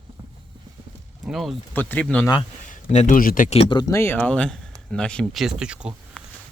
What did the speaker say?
Ну, потрібно на не дуже такий брудний, але на хімчисточку.